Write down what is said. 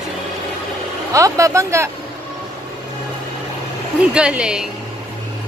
Oh, babangga. Ang galing.